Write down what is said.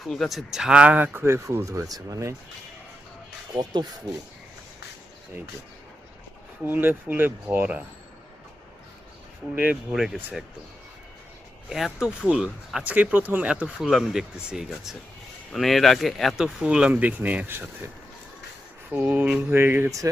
ফুল গাছে ঝাঁক হয়ে ফুল ধরেছে, মানে কত ফুল, এই যে ফুলে ফুলে ভরা, ফুলে ভরে গেছে একদম। এত ফুল, আজকেই প্রথম এত ফুল আমি দেখতেছি এই গাছে, মানে এর আগে এত ফুল আমি দেখিনি একসাথে। ফুল হয়ে গেছে।